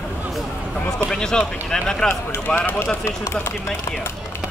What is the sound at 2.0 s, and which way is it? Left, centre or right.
Speech, left.